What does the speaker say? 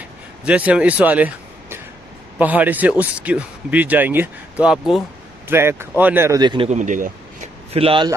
जैसे हम इस वाले पहाड़ी से उस बीच जाएंगे तो आपको ट्रैक और नैरो देखने को मिलेगा। फिलहाल।